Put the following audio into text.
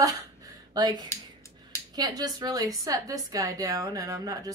Like, can't just really set this guy down, and I'm not just